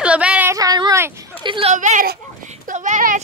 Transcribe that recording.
Little badass trying to run. This little badass. Little badass.